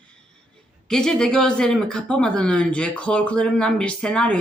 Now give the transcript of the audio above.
Gece de gözlerimi kapamadan önce korkularımdan bir senaryo